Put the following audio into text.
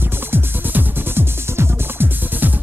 (no speech)